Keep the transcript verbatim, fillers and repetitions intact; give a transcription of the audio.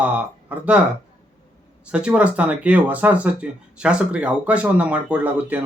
ಅರ್ಧ ಸಚಿವರ ಸ್ಥಾನಕ್ಕೆ ಹೊಸ ಸಚಿ ಶಾಸಕರಿಗೆ ಅವಕಾಶವನ್ನು ಮಾಡಿಕೊಡ್ಲಾಗುತ್ತೆ.